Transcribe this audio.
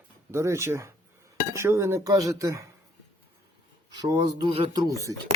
До речі, що ви не кажете, що вас дуже трусить?